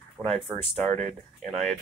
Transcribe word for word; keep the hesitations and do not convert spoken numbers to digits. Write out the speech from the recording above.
When I first started, and I had